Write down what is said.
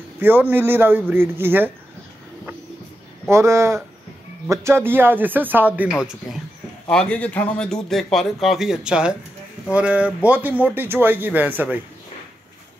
Pure नीली Ravi breed की है और बच्चा दिया आज इसे 7 दिन हो चुके हैं। आगे के थनों में दूध देख पा रहे हो, काफ़ी अच्छा है और बहुत ही मोटी चुवाई की भैंस है भाई।